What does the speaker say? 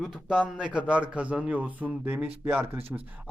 YouTube'dan ne kadar kazanıyorsun demiş bir arkadaşımız.